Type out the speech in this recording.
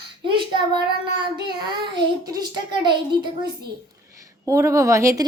রিক্সা ভাড়া না দিয়া এই 30 টাকাটাই দিতে কইছি। ওরে বাবা, হে।